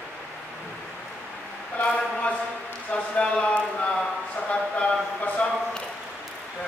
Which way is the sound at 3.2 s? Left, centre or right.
Centre.